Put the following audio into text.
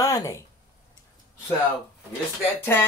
Money. So, it's that time.